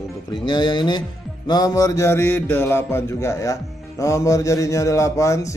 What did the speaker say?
Untuk ringnya yang ini nomor jari 8 juga ya. Nomor jarinya 8.